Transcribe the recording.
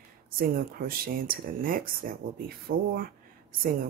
Single crochet into the next, that will be 4. Single